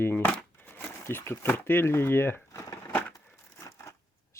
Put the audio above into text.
Якісь тут тортильї є.